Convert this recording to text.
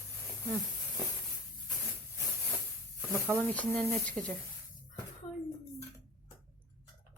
Hı. Bakalım içinden ne çıkacak. Ay.